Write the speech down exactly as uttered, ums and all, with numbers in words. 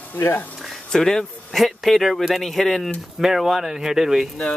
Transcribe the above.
Yeah. So we didn't hit pay dirt with any hidden marijuana in here, did we? No.